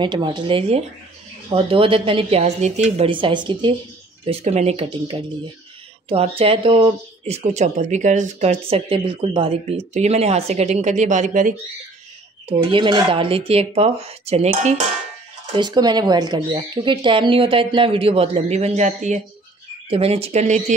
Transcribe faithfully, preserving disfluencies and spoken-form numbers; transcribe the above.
टमाटर ले लिए और दो अदद मैंने प्याज ली थी, बड़ी साइज़ की थी, तो इसको मैंने कटिंग कर ली है। तो आप चाहे तो इसको चॉपर भी कर कर सकते हैं, बिल्कुल बारीक भी। तो ये मैंने हाथ से कटिंग कर ली है बारीक बारीक। तो ये मैंने दाल ली थी एक पाव चने की, तो इसको मैंने बॉयल कर लिया क्योंकि टाइम नहीं होता इतना, वीडियो बहुत लंबी बन जाती है। तो मैंने चिकन ली थी।